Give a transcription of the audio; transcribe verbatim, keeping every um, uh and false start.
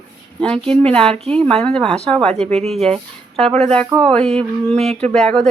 কিনবি না আর কি। মাঝে মাঝে ভাষাও বাজে বেরিয়ে যায়। তারপরে দেখো ওই মেয়ে একটু ব্যাগও।